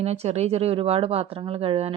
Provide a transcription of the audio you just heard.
ഇങ്ങനെ ചെറിയ ചെറിയ ഒരുപാട് പാത്രങ്ങൾ കഴുകാൻ.